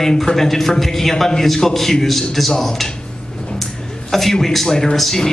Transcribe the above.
Prevented from picking up on musical cues dissolved. A few weeks later, a CD